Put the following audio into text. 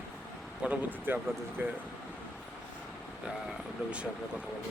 পরবর্তীতে আপনাদেরকে অন্য বিষয়ে আমরা কথা বলবো।